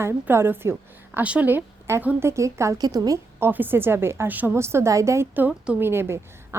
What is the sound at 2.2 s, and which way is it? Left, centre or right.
Speech, right.